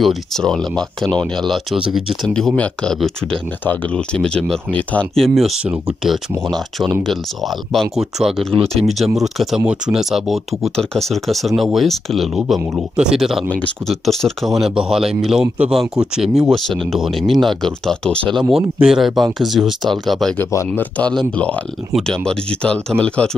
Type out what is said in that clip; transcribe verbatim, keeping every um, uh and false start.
የኦዲት ስራውን ለማከናወን ያላቸው ዝግጅት እንዲሁም የአካባቢዎቹ ደህንነት አገልግሎት የመጀመር ሁኔታን የሚወስኑ ጉዳዮች መሆናቸውንም ገልጸዋል። ባንኮቹ አገልግሎት የሚጀምሩት ከተሞቹ ነጻ በወጡ ቁጥር ከስር ከስር ነው ወይስ ክልሉ በሙሉ በፌዴራል መንግስት ቁጥጥር ስር ከሆነ በኋላ የሚለውም በባንኮቹ የሚወሰን እንደሆነ የሚናገሩት አቶ ሰለሞን ብሔራዊ ባንክ እዚህ ውስጥ ጣልቃ ባይገባ እንመርጣለን ብለዋል። ውድ አምባ ዲጂታል ተመልካቾች።